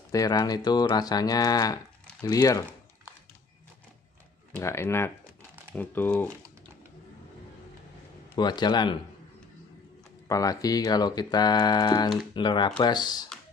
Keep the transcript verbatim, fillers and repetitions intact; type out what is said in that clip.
Teran itu rasanya liar, nggak enak untuk buat jalan, apalagi kalau kita nerabas.